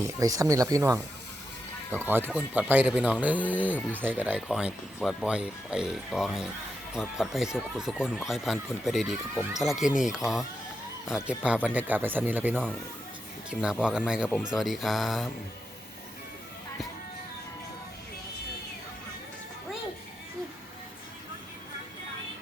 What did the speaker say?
ไว้ซ้ำนี่ละพี่น้อง ก็ขอให้ทุกคนปลอดภัยเด้อพี่น้องเด้อผู้ใส่ก็ได้ขอให้ปลอดภัยไปขอให้ปลอดภัยสุขสุขคนขอให้ผ่านพ้นไปได้ดีครับผมสำหรับคลิปนี้ขอ เก็บภาพบรรยากาศไปซ้ำนี้ละพี่น้อง คลิปหน้าพอกันไหมครับผมสวัสดีครับ อุ้ย